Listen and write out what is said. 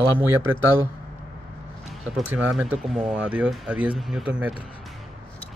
Va muy apretado, es aproximadamente como a 10 Newton metros.